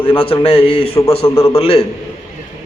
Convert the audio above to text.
ದಿನಾಚರಣೆ ಈ ಶುಭ ಸಂದರ್ಭದಲ್ಲಿ.